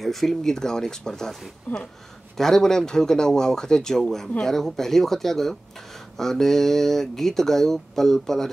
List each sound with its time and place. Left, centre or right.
0.0 s speech: centre
0.4 s speech: centre
1.7 s speech: left
2.3 s speech: centre